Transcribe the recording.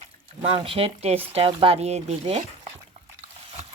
মাংসের টেস্টটা বাড়িয়ে দিবে।